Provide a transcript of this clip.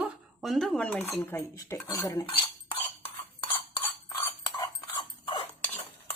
ಒಂದು ಒಣಮೆಣಸಿನ್ಕಾಯಿ, ಇಷ್ಟೇ ಒಗ್ಗರಣೆ.